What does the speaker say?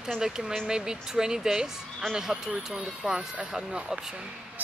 Tendai maybe 20 days, and I had to return to France. I had no option.